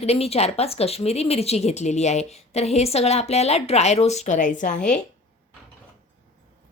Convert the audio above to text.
इकडे मी 4-5 कश्मीरी मिरची घेतलेली आहे. तर हे सगळं आपल्याला ड्राय रोस्ट करायचं आहे.